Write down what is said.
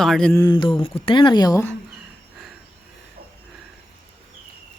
എന്തോ കുത്തനെന്നറിയാവോ?